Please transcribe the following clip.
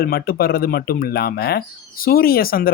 மட்டுப்படுறது மட்டும் இல்லாமல் சூரிய சந்திர.